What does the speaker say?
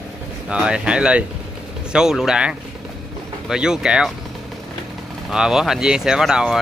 Rồi Hải Ly, Su lựu đạn và Du kẹo. Rồi bốn thành viên sẽ bắt đầu.